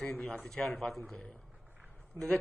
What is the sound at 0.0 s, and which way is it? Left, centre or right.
A man's voice, centre.